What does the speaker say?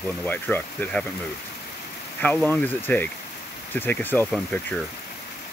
In the white truck that haven't moved. How long does it take to take a cell phone picture?